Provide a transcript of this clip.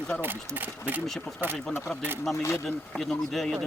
Zarobić. Tu będziemy się powtarzać, bo naprawdę mamy jedną ideę, jeden